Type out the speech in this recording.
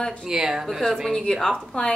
Yeah, because when you get off the plane,